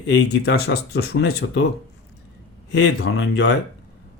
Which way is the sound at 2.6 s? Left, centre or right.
Left.